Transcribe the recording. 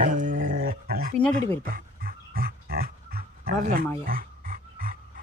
பின்னாடி போயிருப்பா. வரல மாயா.